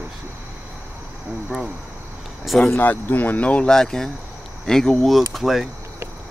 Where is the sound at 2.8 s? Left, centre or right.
Left.